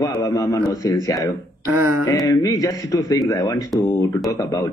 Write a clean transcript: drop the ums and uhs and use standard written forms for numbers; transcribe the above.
Kwaba mama nonsense ayo. Me, just two things I want to talk about.